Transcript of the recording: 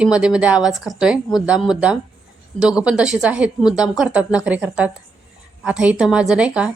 मध्ये मध्ये आवाज करतोय मुद्दाम मुद्दाम. दोघं पण तसेच आहेत, मुद्दाम करतात, नखरे करतात. आता इथं माझं नाही का.